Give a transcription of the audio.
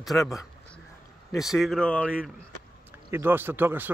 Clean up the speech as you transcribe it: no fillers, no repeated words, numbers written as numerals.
Treba. Nisi igrao, ali i dosta toga su